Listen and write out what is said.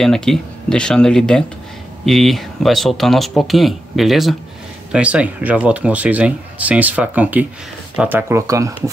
Aqui, deixando ele dentro e vai soltando aos pouquinhos aí, beleza? Então é isso aí, já volto com vocês aí, sem esse facão aqui, pra tá colocando o